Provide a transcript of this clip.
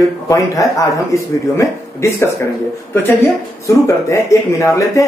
Point है आज हम इस वीडियो में डिस्कस करेंगे। तो चलिए शुरू करते हैं। एक मीनार लेते हैं।